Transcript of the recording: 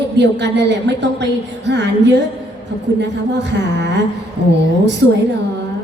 เดียวกันนั่นแหละไม่ต้องไปหารเยอะ ขอบคุณนะคะพ่อขาโอ้สวยเหรอ?